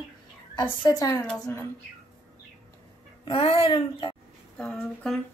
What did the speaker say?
Ez sê tane lazim in. Naherim. Tamam, bakın.